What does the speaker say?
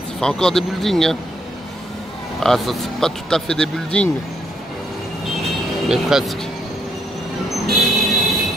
Ça fait encore des buildings, hein. Ah, ça c'est pas tout à fait des buildings, mais presque.